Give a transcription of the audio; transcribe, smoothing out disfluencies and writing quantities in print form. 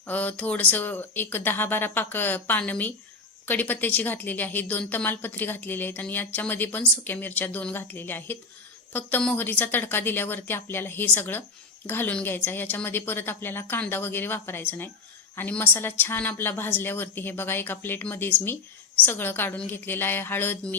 थोडंसं एक 10-12 पानं मी कढीपत्त्याची घातलेली आहेत, 2 तमालपत्री घातलेली आहेत आणि याच्यामध्ये पण सुक्या मिरच्या 2 घातलेल्या आहेत. फक्त मोहरीचा तडका दिल्यावरती आपल्याला हे सगळं घालून घ्यायचं आहे. याच्यामध्ये परत आपल्याला कांदा वगैरे वापरायचा नाही. आणि मसाला छान आपला भाजल्यावरती हे बघा, एका प्लेटमध्येच मी सगळं काढून घेतलेलं आहे. हळद, मीठ.